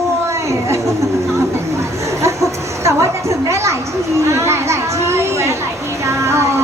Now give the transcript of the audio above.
วย แต่ว่าจะถึงได้หลายที่หลายหลายที่ แวะหลายที่ได้ อ๋อ